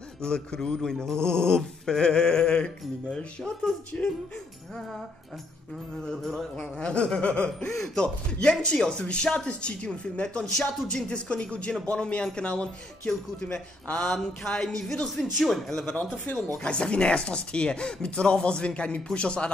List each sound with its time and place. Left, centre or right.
0.2 s speech: centre
1.2 s dog: right
1.5 s speech: centre
6.5 s speech: left
15.1 s speech: centre
15.8 s speech: left
16.5 s speech: left